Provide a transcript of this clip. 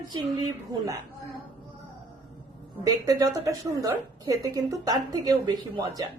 চিংড়ি ভুনা দেখতে যতটা সুন্দর, খেতে কিন্তু তার থেকেও বেশি মজা।